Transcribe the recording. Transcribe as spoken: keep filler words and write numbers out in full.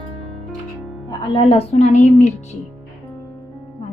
आलं, लसूण आणि मिरची.